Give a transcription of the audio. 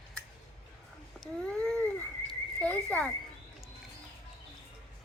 সেই স্বাদ।